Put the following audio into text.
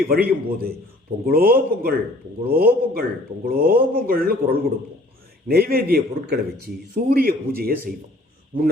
வழியும் போது பொங்கலோ பொங்கல், பொங்கலோ பொங்கல், பொங்கலோ பொங்கல்னு குரல் கொடுப்போம். நெய்வேத்திய பொருட்களை வச்சு சூரிய பூஜையை செய்வோம்.